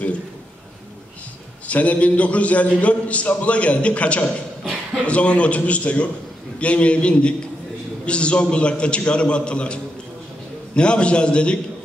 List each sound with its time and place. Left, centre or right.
1.7 s a man's voice: left